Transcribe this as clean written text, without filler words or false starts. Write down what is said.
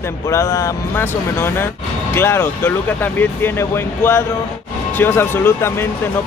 Temporada más o menos. Claro, Toluca también tiene buen cuadro. Chivas absolutamente no.